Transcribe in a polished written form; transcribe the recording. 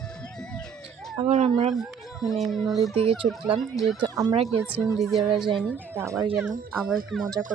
আবার আমরা মানে নদীর দিকে ছুটলাম, যেহেতু আমরা গিয়েছিলাম, দিদি ওরা যায়নি, তো আবার গেলাম, আবার একটু মজা।